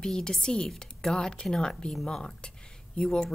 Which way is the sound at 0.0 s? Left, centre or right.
Centre.